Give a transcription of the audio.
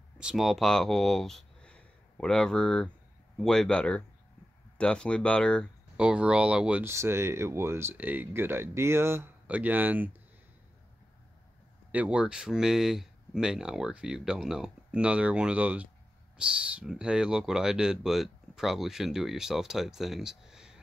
Small potholes, whatever, way better. Definitely better. Overall, I would say it was a good idea. Again, it works for me, may not work for you, don't know. Another one of those, hey, look what I did, but probably shouldn't do it yourself type things.